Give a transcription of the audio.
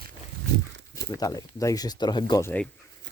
Idziemy dalej. Tutaj już jest trochę gorzej.